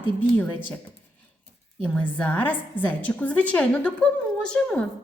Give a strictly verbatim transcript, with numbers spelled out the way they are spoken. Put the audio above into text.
Білочок. І ми зараз зайчику, звичайно, допоможемо.